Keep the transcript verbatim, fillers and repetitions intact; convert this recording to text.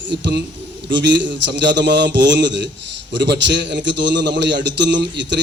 ഇപ്പം രൂപീ സംജാതമാകാൻ പോകുന്നത് ഒരു പക്ഷേ എനിക്ക് തോന്നുന്നു നമ്മൾ ഈ അടുത്തൊന്നും ഇത്രയും.